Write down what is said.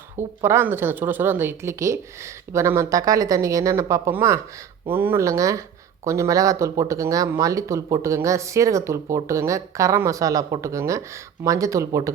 சூப்பராக இருந்துச்சு அந்த சுட சுட அந்த இட்லிக்கு. இப்போ நம்ம தக்காளி தண்ணிக்கு என்னென்ன பார்ப்போமா? ஒன்றும் இல்லைங்க, கொஞ்சம் மிளகாத்தூள் போட்டுக்கோங்க, மல்லித்தூள் போட்டுக்கோங்க, சீரகத்தூள் போட்டுக்கோங்க, கரம் மசாலா போட்டுக்கோங்க, மஞ்சத்தூள் போட்டுக்கோங்க.